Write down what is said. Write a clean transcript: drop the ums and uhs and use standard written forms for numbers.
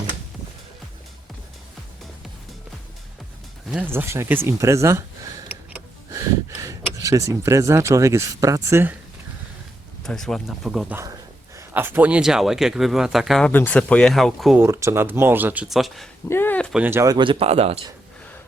Nie? Zawsze jak jest impreza, zawsze jest impreza, człowiek jest w pracy, to jest ładna pogoda. A w poniedziałek, jakby była taka, bym se pojechał, kurczę, nad morze czy coś. Nie, w poniedziałek będzie padać.